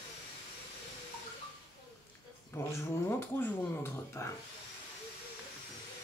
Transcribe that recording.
Bon, je vous montre ou je vous montre pas?